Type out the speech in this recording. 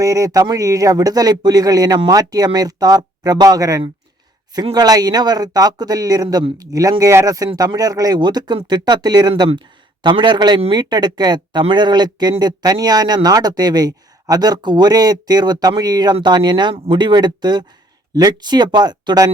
பெயரை தமிழீழ விடுதலை புலிகள் என மாற்றியமைத்தார் பிரபாகரன். சிங்கள இனவெறி தாக்குதலிலிருந்தும் இலங்கை அரசின் தமிழர்களை ஒதுக்கும் திட்டத்திலிருந்தும் தமிழர்களை மீட்டெடுக்க தமிழர்களுக்கென்று தனியான நாடு தேவை. அதற்கு ஒரே தீர்வு தமிழீழம்தான் என முடிவெடுத்து லட்சியத்துடன்.